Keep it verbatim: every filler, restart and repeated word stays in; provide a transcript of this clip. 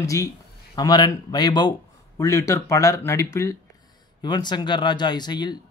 G, Amaran, Vaibhav உள்ளிட்டோர் பலர் நடிப்பில் யுவன்சங்கர் ராஜா இசையில்.